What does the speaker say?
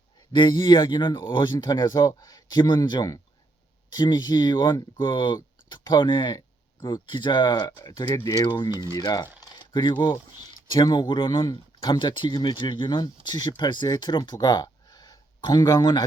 네, 이 이야기는 워싱턴에서 김은중, 김희원 그 특파원의 그 기자들의 내용입니다. 그리고 제목으로는 감자튀김을 즐기는 78세의 트럼프가 건강은